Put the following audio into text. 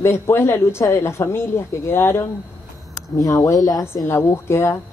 Después la lucha de las familias que quedaron, mis abuelas en la búsqueda.